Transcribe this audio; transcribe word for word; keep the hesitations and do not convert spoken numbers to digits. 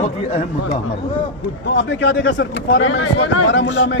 बहुत ही अहम मुद्दा हमारा। तो आपने क्या देखा सर कुपवाड़ा में इस वक्त, बारामूला में?